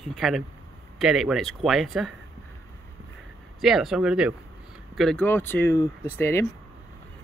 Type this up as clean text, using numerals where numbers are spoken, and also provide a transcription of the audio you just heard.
You can kind of get it when it's quieter. So yeah, that's what I'm going to do. I'm going to go to the stadium.